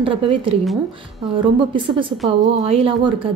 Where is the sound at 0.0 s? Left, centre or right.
Centre.